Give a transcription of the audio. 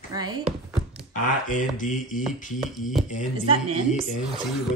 Right? I-N-D-E-P-E-N-D-E-N-T. Is that mint?